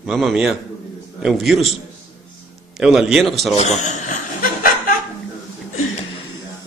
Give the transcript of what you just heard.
Mamma mia, è un virus. È un alieno questa roba qua.